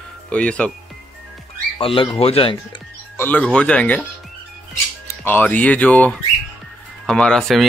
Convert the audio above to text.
तो ये सब अलग हो जाएंगे। और ये जो हमारा सेमी